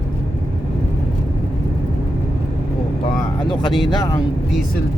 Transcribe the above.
O, pa, ano kanina ang diesel.